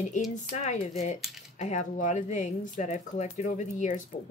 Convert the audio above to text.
And inside of it, I have a lot of things that I've collected over the years, but